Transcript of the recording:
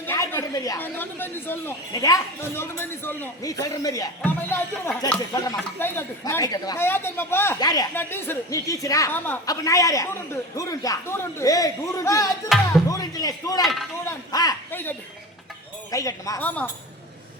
யார் பண்ற மாதிரியா? நான் சொல்ற மாதிரி நீ சொல்லணும். என்னடா? நான் சொல்ற மாதிரி நீ சொல்லணும். நீ சொல்ற மாதிரியா? ஆமா, இல்ல அடிச்சிருவேன். சரி சரி, சொல்றேம்மா. கை கட்டு. கை கட்டு வா. நான் யார் தெரியுமாப்பா? யாரு? நான் டீச்சர். நீ டீச்சரா? ஆமா. அப்ப நான் யாரு? ஸ்டூடெண்ட். ஸ்டூடெண்டா? ஸ்டூடெண்ட். ஏய், ஸ்டூடெண்ட். ஆ, அடிச்சிருவேன். ஸ்டூடெண்ட் இல்ல, ஸ்டூடெண்ட். ஸ்டூடெண்ட். ஆ. கை கட்டு. கை கட்டணுமா? ஆமா.